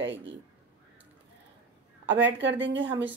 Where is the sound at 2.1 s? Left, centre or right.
Right.